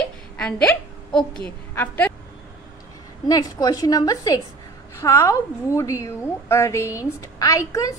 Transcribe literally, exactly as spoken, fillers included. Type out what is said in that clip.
And then okay. After next question number six. How would you arrange icons?